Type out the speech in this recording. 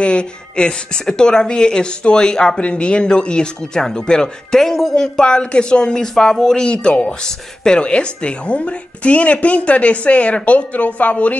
Todavía estoy aprendiendo y escuchando, pero tengo un par que son mis favoritos. Pero este hombre tiene pinta de ser otro favorito.